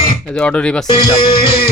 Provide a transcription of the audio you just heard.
এই যে auto reverse system.